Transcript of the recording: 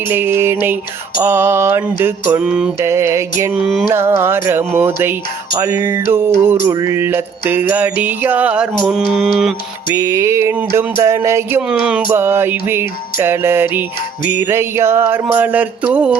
லேனை ஆண்டு கொண்ட எண்ணாரமுதை அல்லூருள்ளத்து அடியார் முன் வேண்டும் தனையும் வாய்விட்டலறி விரையார் மலர்.